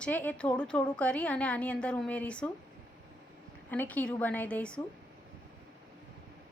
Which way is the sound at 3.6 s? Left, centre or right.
Centre.